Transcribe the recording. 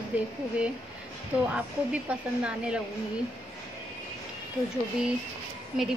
देखोगे तो आपको भी पसंद आने लगूंगी। तो जो भी मेरी।